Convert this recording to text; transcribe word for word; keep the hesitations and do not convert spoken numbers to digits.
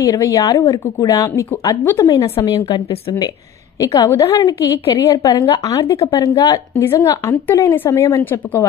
ఇరవై ఆరు వరకు కూడా మీకు అద్భుతమైన సమయం కనిపిస్తుంది. ఇక ఉదాహరణకి కెరియర్ పరంగా, ఆర్థిక పరంగా నిజంగా అంతులేని సమయం అని చెప్పుకోవాలి.